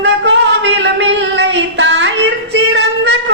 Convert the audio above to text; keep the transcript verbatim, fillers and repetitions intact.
கோவிலும் இல்லை, தாயிற் சிறந்த.